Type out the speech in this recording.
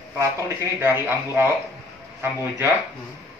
Pelapor di sini dari Amburaok, Kamboja.